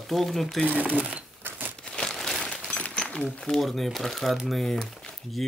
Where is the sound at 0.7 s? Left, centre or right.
Right.